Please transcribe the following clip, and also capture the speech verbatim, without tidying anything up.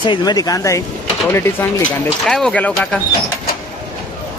Size मध्ये कांदा आहे, क्वालिटी चांगली कांद्याची. काय भाव गेला हो काका?